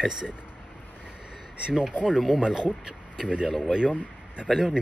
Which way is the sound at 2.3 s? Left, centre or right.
Centre.